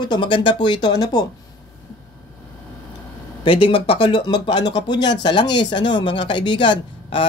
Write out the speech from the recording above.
Ito, maganda po ito. Ano po? Pwedeng magpaano ka po niyan sa langis, ano, mga kaibigan.